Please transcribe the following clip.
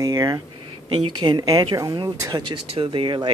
There, and you can add your own little touches to there, like.